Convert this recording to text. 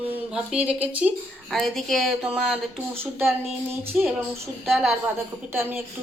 ভাপিয়ে রেখেছি। আর এদিকে তোমার একটু মুসুর ডাল নিয়ে নিয়েছি। এবার মুসুর ডাল আর বাঁধাকপিটা আমি একটু।